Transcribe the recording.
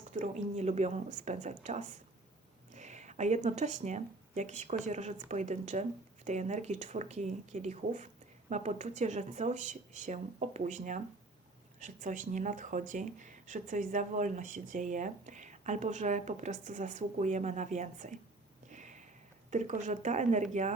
Z którą inni lubią spędzać czas. A jednocześnie jakiś koziorożec pojedynczy w tej energii czwórki kielichów ma poczucie, że coś się opóźnia, że coś nie nadchodzi, że coś za wolno się dzieje, albo że po prostu zasługujemy na więcej. Tylko że ta energia